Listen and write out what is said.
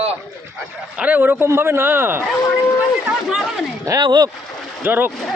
আরে ওরকম ভাবে না। হ্যাঁ হোক, জ্বর হোক।